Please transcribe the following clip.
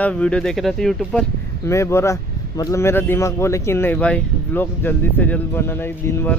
Video देख रहा था यूट्यूब पर, मैं बोला मतलब मेरा दिमाग बोले कि नहीं भाई ब्लॉग जल्दी से जल्द बनाना है, दिन भर।